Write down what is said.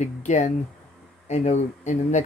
Again in the next.